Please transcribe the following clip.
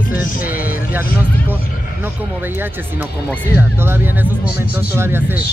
El diagnóstico no como VIH, sino como SIDA. Todavía en esos momentos todavía se